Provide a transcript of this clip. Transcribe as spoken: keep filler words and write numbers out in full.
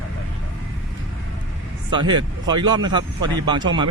สาเหตุขออีกรอบนะครับ พอดีบางช่องมาไม่